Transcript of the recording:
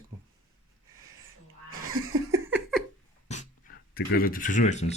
Tylko, że ty przeżyłeś ten.